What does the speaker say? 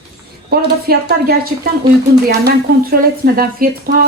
Bu arada fiyatlar gerçekten uygundu. Yani ben kontrol etmeden fiyatı pahalı.